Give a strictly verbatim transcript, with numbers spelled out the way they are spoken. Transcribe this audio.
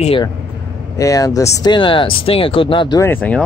Here, and the stinger, stinger could not do anything, you know.